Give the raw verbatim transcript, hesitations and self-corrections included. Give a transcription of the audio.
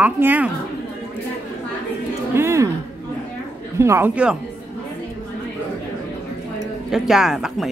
Ngọt nha. Uhm. Ngọt chưa? Chết cha, bắt miệng.